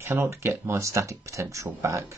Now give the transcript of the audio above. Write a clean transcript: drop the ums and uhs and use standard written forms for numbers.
Cannot get my static potential back.